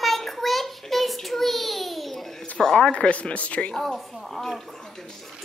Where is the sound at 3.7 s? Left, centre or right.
Centre.